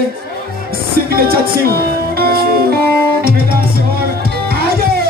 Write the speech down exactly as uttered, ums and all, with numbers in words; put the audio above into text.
Signature tune.